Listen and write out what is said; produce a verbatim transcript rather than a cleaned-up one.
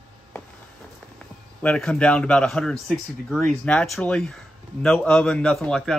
Let it come down to about a hundred sixty degrees naturally. No oven, nothing like that.